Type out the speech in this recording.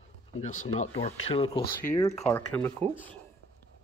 We got some outdoor chemicals here, car chemicals.